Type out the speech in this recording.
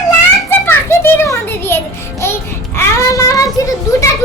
লাগছে পাখিটির মধ্যে দিয়ে। এই আমার মা ভাবছিল দুটা।